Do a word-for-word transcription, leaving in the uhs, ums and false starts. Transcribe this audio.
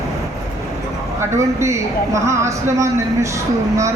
అటువంటి మహా ఆశ్రమాన్ని నిర్మిస్తూ ఉన్నారు.